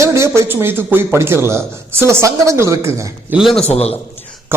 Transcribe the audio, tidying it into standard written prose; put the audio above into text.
நேரடியாக பயிற்சி மையத்துக்கு போய் படிக்கிறதுல சில சங்கடங்கள் இருக்குங்க, இல்லைன்னு சொல்லலை.